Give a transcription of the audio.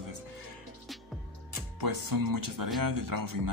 Pues son muchas tareas, el trabajo final.